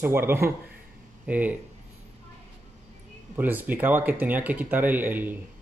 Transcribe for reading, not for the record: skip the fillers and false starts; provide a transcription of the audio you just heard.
Se guardó. Pues les explicaba que tenía que quitar el